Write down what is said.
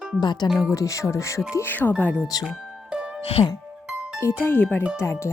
বাটানগরের সরস্বতী সবার উঁচু। হ্যাঁ, এটাই এবারের ট্যাগলাইন।